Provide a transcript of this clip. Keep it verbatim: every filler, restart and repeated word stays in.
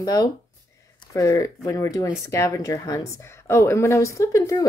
For when we're doing scavenger hunts. Oh, and when I was flipping through